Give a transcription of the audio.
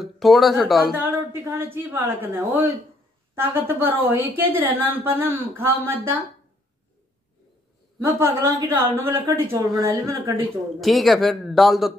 थोड़ा सा डाल। दाल रोटी खाना चाहिए बालक ने, वो ताकत भरो ये के दे नानपन खाओ मद्दा। मैं पगला की डाल मैंने कढ़ी चौल बना ली, मैंने कढ़ी चौल। ठीक है फिर डाल दो।